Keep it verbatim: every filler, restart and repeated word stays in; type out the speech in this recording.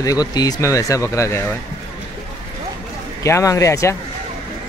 देखो, तीस में वैसा बकरा गया हुआ है। क्या मांग रहे हैं? अच्छा।